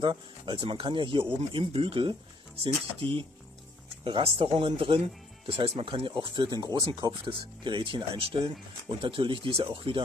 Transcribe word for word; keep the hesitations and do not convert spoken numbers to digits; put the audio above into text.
Also man kann ja hier oben im Bügel sind die Rasterungen drin. Das heißt, man kann ja auch für den großen Kopf das Gerätchen einstellen und natürlich diese auch wieder.